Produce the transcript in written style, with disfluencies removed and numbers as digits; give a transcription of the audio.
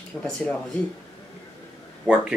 Qui ont passé leur vie working.